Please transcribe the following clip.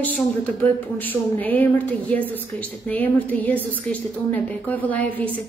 Shumë dhe të bëj punë shumë në emër të Jezus Krishtit, në emër të Jezus Krishtit unë e bekoj vëlla Ervisin.